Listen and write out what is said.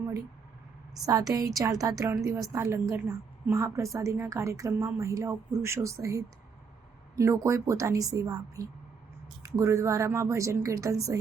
મળી. સાથે અહીં ચાલતા 3 દિવસના લંગરના મહાપ્રસાદીના કાર્યક્રમમાં મહિલાઓ, પુરુષો સહિત લોકોએ પોતાની સેવા આપી. ગુરુદ્વારામાં ભજન કીર્તન સહિત.